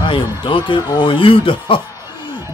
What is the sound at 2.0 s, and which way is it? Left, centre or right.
Chuckle, right.